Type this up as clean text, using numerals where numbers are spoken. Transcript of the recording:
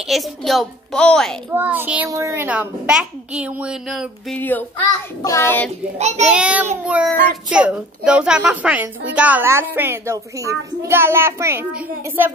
It's your boy, Chandler, and I'm back again with another video. And them were two. Those are my friends. We got a lot of friends over here. We got a lot of friends. Except